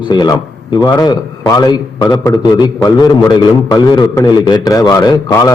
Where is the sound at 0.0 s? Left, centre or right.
Centre.